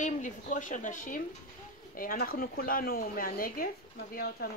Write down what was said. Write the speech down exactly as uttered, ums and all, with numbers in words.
לפגוש אנשים, אנחנו כולנו מהנגב, מביאה אותנו.